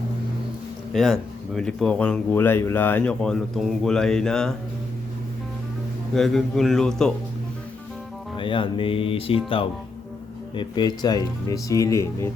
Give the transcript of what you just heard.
Ayan, bumili po ako ng gulay. Hulaan nyo kung ano tong gulay na gagawin kong luto. Ayan, may sitaw, may pechay, may sili, may